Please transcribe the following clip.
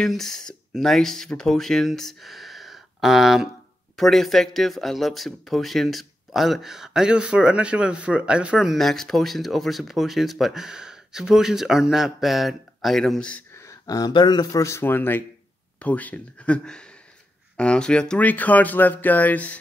Nice super potions. Pretty effective. I love super potions. I prefer, I'm not sure if I prefer max potions over super potions, but super potions are not bad items. Better than the first one, like potion. So we have 3 cards left, guys.